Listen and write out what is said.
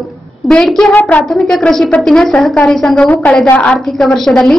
ಬೇಡ್ಕಿಹಾಳ್ ಪ್ರಾಥಮಿಕ ಕೃಷಿ ಪತ್ತಿನ ಸಹಕಾರಿ ಸಂಘವು ಕಳೆದ ಆರ್ಥಿಕ ವರ್ಷದಲ್ಲಿ